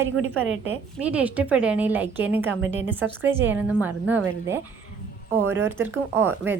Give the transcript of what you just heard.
കാര്യം കൂടി പറയട്ടെ, വീഡിയോ ഇഷ്ടപ്പെടുകയാണെങ്കിൽ ലൈക്ക് ചെയ്യാനും കമൻറ്റ് ചെയ്യാനും സബ്സ്ക്രൈബ് ചെയ്യാനൊന്നും മറന്നു പോകരുതേ. ഓരോരുത്തർക്കും.